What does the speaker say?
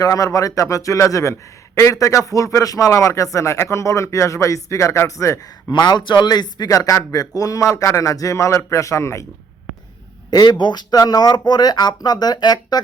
গ্রামের বাড়িতে আপনি চলে যাবেন। এর থেকে ফুল ফ্রেশ মাল আমার কাছে নাই। এখন বলবেন পিয়াস ভাই স্পিকার কাটছে, মাল চললে স্পিকার কাটবে, কোন মাল কাটে না, যে মালের প্রেশার নাই। এই বক্সটা নেওয়ার পরে আপনাদের একটা